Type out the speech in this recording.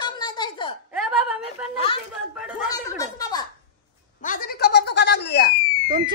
काम नाही जायचं. ए बाबा, मी पण नसते दूध पडू दे तिकडं. बस बाबा, माझं बी कबर दुखा लागली या. तुमची.